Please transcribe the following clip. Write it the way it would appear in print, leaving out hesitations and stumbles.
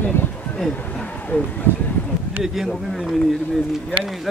Lile jengo mimi yani.